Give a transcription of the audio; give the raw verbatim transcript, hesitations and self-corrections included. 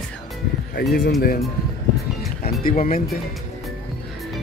Ahí es donde antiguamente.